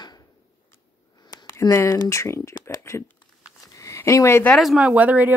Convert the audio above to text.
And then change it back to... Anyway, that is my weather radio.